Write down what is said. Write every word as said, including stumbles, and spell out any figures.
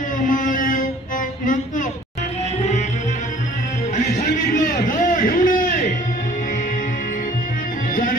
आणि सांगितलं, जा घेऊन ये.